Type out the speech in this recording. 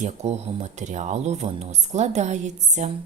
З якого матеріалу воно складається?